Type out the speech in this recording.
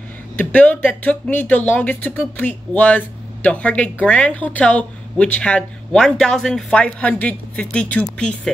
The build that took me the longest to complete was the Hargate Grand Hotel, which had 1,552 pieces.